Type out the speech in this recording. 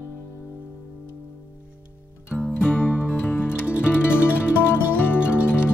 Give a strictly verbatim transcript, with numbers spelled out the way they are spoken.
(no speech)